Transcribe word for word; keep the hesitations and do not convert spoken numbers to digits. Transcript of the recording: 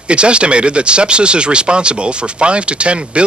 It's estimated that sepsis is responsible for five to ten billion.